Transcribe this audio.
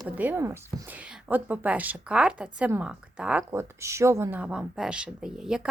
Подивимось. От, по-перше, карта — це маг, так? От що вона вам перше дає? Яка